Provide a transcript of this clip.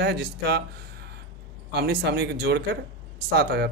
है, जिसका आमने सामने को जोड़कर 7 आ जाता है।